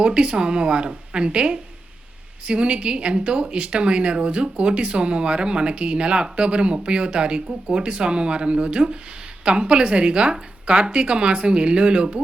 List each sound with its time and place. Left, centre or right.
0.0 s speech: right